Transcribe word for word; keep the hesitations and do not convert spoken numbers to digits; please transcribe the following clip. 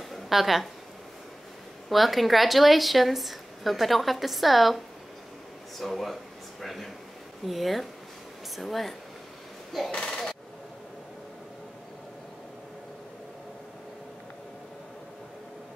Okay. Well, congratulations. Hope I don't have to sew. So what? It's brand new. Yep. So what?